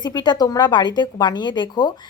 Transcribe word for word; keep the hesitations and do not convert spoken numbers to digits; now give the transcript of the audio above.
রেসিপিটা তোমরা বাড়িতে বানিয়ে দেখো।